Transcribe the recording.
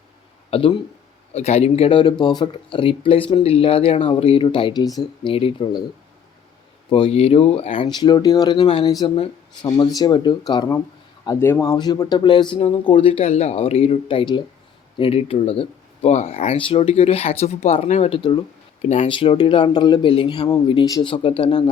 അതും കരീംകയുടെ ഒരു perfect replacement ഇല്ലാതെയാണ് അവർ ഈ ഒരു ടൈറ്റിൽസ് നേടിയിട്ടുള്ളത്. ഇപ്പോൾ ഈ ഒരു ആൻസലോട്ടി എന്ന് പറയുന്ന മാനേജറിനെ സമ്മതിച്ചേ പറ്റൂ. കാരണം അദ്ദേഹം ആവശ്യപ്പെട്ട പ്ലേയേഴ്സിനൊന്നും കൊടുത്തിട്ടല്ല അവർ ഈ ഒരു ടൈറ്റിൽ നേടിയിട്ടുള്ളത്. ഇപ്പോൾ ആൻസലോട്ടിക്ക് ഒരു ഹാറ്റ്സ് ഓഫ് പറഞ്ഞേ പറ്റത്തുള്ളൂ. പിന്നെ ആൻസലോട്ടിയുടെ അണ്ടറിൽ ബെല്ലിംഗ്ഹാമും വിനീഷ്യസൊക്കെ തന്നെ.